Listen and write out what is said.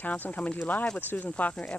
Thompson coming to you live with Susan Faulkner.